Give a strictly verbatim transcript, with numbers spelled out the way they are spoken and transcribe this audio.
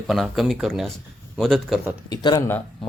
पणा कमी करण्यास मदत करतात. इतरांना.